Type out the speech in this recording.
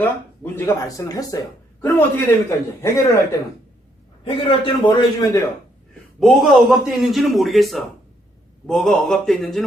문제가 발생을 했어요. 그러면 어떻게 됩니까? 이제 해결을 할 때는 뭐를 해주면 돼요? 뭐가 억압되어 있는지는 모르겠어. 뭐가 억압되어 있는지는.